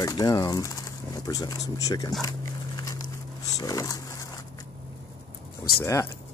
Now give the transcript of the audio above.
Back down, I want to present some chicken. So, what's that?